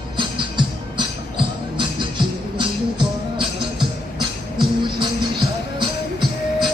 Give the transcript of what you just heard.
无限的山。